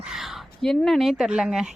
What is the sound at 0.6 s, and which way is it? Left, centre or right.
Speech, centre.